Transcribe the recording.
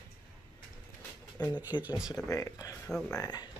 And the kitchen to the back. Oh my.